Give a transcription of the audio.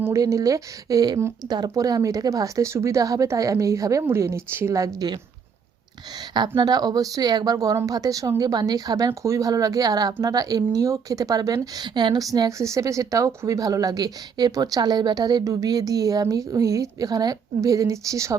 মুড়ে নিলে তারপরে আমি এটাকে ভাজতে সুবিধা হবে, তাই আমি এইভাবে মুড়িয়ে নিচ্ছি লাগিয়ে। আপনারা অবশ্যই একবার গরম ভাতের সঙ্গে বানিয়ে খাবেন, খুবই ভালো লাগে। আর আপনারা এমনিও খেতে পারবেন স্ন্যাক্স হিসেবে, সেটাও খুবই ভালো লাগে। এরপর চালের ব্যাটারে ডুবিয়ে দিয়ে আমি এখানে ভেজে নিচ্ছি সব।